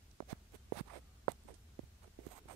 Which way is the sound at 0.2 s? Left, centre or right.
Right.